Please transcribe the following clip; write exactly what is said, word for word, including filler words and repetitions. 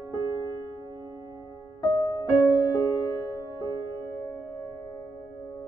(no speech)